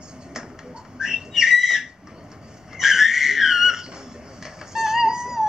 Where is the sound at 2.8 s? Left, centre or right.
Centre.